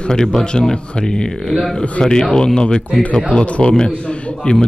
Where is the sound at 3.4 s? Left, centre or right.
Left.